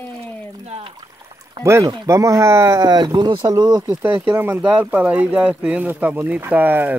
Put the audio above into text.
Bueno, vamos a algunos saludos que ustedes quieran mandar para ir ya despidiendo esta bonita,